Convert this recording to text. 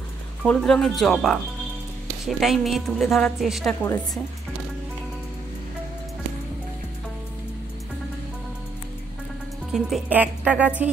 হলুদ রঙের জবা, সেটাই মেয়ে তুলে ধরার চেষ্টা করেছে। কিন্তু একটা গাছেই।